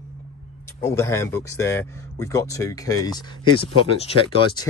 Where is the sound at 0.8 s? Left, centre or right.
Centre.